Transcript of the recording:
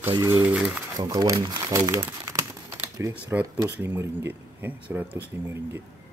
Supaya kawan-kawan tahulah. Itu dia RM105, RM105.